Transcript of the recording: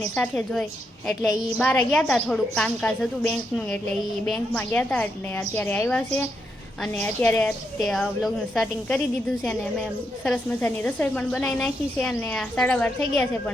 સાથે જ હોય. એટલે એ બહાર ગયા હતા, થોડુંક કામકાજ હતું બેંકનું, એટલે એ બેંકમાં ગયા હતા, એટલે અત્યારે આવ્યા છે. અને અત્યારે તે વ્લોગનું સ્ટાર્ટિંગ કરી દીધું છે અને મેં સરસ મજાની રસોઈ પણ બનાવી નાખી છે અને 12:30 થઈ ગયા છે પણ.